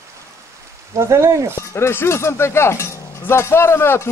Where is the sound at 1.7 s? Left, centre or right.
Left.